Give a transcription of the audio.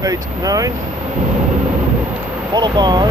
89, followed by